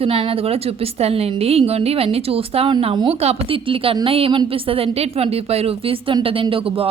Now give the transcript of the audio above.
అది కూడా చూపిస్తానులేండి. ఇంకోండి ఇవన్నీ చూస్తూ ఉన్నాము. కాకపోతే ఇట్లి కన్నా ఏమనిపిస్తుంది అంటే 25 రూపీస్ ఉంటుందండి ఒక బాక్స్.